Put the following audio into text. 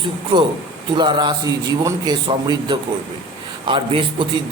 শুক্র তুলা রাশি জীবনকে সমৃদ্ধ করবে, আর বৃহস্পতির।